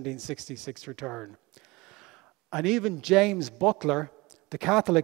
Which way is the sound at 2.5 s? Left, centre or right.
Centre.